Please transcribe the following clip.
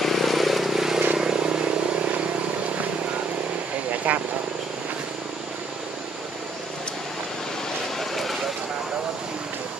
អាចារ្យ។